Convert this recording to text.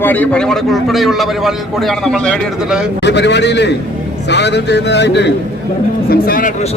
പണിമുടക്ക് ഉൾപ്പെടെയുള്ള പരിപാടിയിൽ കൂടിയാണ് നമ്മൾ നേടിയെടുത്തിട്ടുള്ളത്. ഈ പരിപാടിയിൽ സ്വാഗതം ചെയ്യുന്നതായിട്ട് സംസ്ഥാന ട്രഷറർ.